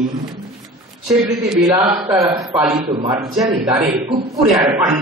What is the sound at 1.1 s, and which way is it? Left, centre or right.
A man's voice, centre.